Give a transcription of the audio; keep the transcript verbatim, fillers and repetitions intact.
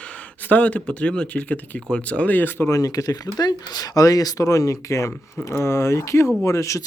Ставити потрібно тільки такі кольця. Але є сторонники тих людей, але є сторонники, е, які говорять, що